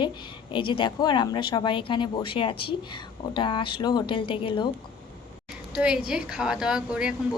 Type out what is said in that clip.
এই যে দেখো, আর আমরা সবাই এখানে বসে আছি। ওটা আসলো হোটেল থেকে লোক। তো এই যে খাওয়া দাওয়া করে এখন।